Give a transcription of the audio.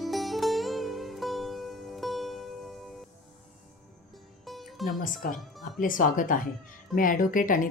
नमस्कार, आपले स्वागत आहे. मी ॲडव्होकेट आणि.